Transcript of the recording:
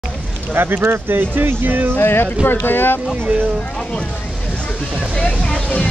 Happy birthday to you. Hey, happy birthday, App. To you.